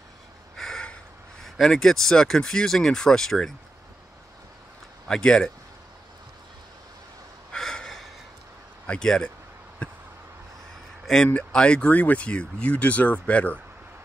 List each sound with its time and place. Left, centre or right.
0.6 s a sound: centre
1.4 s speech: centre
5.0 s speech: centre
7.5 s snort: centre
9.0 s speech: centre
11.3 s speech: centre